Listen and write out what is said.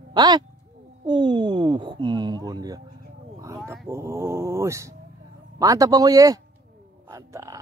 Hah? Embun dia. Mantap, bos. Mantap Bang Uye. Mantap.